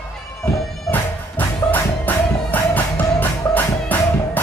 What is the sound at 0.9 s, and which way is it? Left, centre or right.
Music, left.